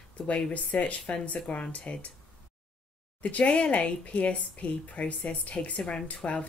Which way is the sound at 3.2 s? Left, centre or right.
Left.